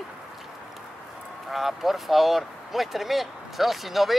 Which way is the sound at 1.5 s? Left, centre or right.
Centre.